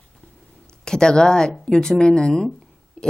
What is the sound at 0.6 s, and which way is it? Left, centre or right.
Speech, centre.